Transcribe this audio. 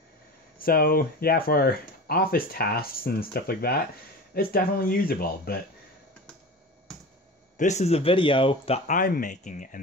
So yeah, for office tasks and stuff like that, it's definitely usable, but this is a video that I'm making and